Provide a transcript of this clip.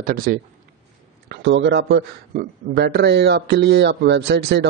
Method से। तो अगर आप बेटर रहेगा आपके लिए, आप वेबसाइट से।